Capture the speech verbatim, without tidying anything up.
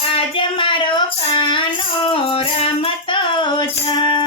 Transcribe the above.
આજ મારો કાનો રમતો જાય.